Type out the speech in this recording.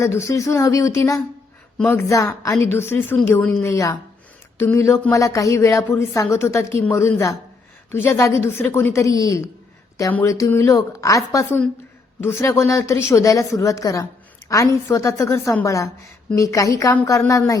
दुसरी सून हवी होती ना? मग जा आणि दुसरी सून घेऊन या. तुम्ही लोक मला काही वेळापूर्वी सांगत होतात की मरून जा, तुझ्या जागी दुसरे कोणीतरी येईल. त्यामुळे तुम्ही लोक आजपासून दुसऱ्या कोणाला तरी शोधायला सुरुवात करा आणि स्वतःचं घर सांभाळा. मी काही काम करणार नाही.